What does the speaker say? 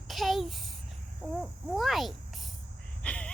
Case white.